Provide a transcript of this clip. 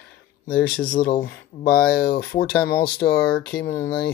There's his little bio. Four-time All-Star, came in the